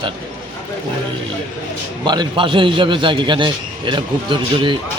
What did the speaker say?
ওই বাড়ির পাশে হিসাবে যাক, এখানে এরা খুব ধরে ধরে।